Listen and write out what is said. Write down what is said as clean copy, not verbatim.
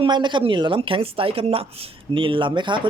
ใหม่นะครับ นี่ล่ะน้ำแข็งใสครับนะ นี่ล่ะแม่ค้าคน